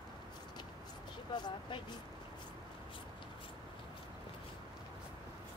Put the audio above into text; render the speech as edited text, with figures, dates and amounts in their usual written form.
Шиповат, пойди.